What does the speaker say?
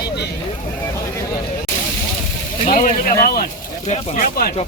52 રૂપિયા, 52, 53.